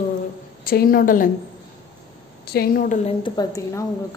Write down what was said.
செயினோட length பார்த்தீங்கன்னா உங்களுக்கு.